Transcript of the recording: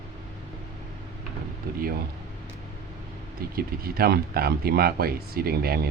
บนตัวเดียว ที่คิดที่ทำตามที่ mark ไว้สีแดงๆนี่